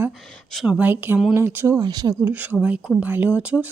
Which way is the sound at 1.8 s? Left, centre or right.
Right.